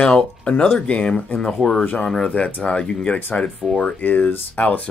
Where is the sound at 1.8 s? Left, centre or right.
Left.